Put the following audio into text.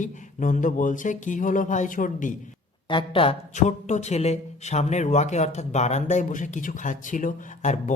নন্দ বলছে, কি হলো ভাই ছোটদি? একটা ছোট্ট ছেলে সামনের ওয়াকে অর্থাৎ বারান্দায় বসে কিছু খাচ্ছিল আর।